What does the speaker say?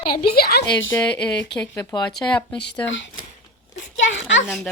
Evde kek ve poğaça yapmıştım. Annem de.